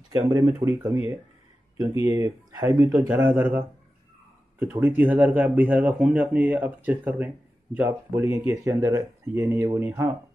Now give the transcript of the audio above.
कैमरे में थोड़ी कमी है, क्योंकि ये है भी तो 11,000 का, तो थोड़ी 30,000 का, 20,000 का फ़ोन आपने ये आप चेक कर रहे हैं जो आप बोलेंगे कि इसके अंदर ये नहीं है वो नहीं। हाँ।